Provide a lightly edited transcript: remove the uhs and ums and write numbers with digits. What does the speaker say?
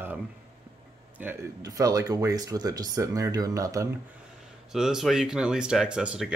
It felt like a waste with it just sitting there doing nothing. So this way you can at least access it again.